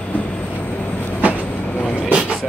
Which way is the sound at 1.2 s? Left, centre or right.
Right.